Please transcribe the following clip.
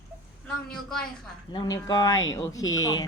ร่องนิ้วก้อยค่ะ น้องนิ้วก้อย โอเค